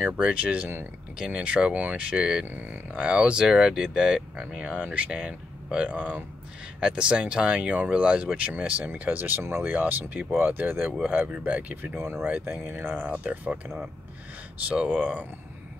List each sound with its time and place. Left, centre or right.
0.2 s speech: right
2.4 s speech: right
9.4 s speech: right
9.7 s speech: right
12.0 s speech: right
12.3 s speech: right
13.2 s speech: right
15.0 s speech: right